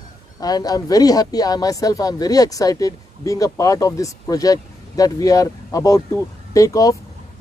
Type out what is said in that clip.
And I'm very happy, I myself, I'm very excited being a part of this project that we are about to take off.